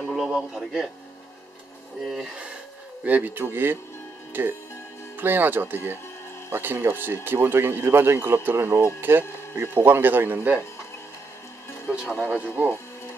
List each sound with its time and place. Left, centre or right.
0.1 s a man's voice: centre
2.0 s a man's voice: centre
3.0 s speech: right
12.2 s speech: right